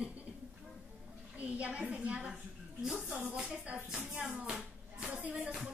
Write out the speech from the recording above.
Y ya me enseñaba. Unos hongotes así, mi amor. Yo sí me los.